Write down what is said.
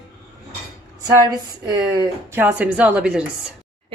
Servis kasemize alabiliriz.